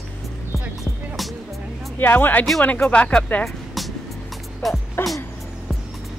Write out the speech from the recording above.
Yeah, I do want to go back up there. But.